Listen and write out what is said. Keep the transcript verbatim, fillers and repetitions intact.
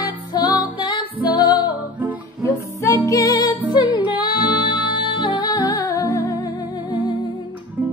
Told them so. You're second to none.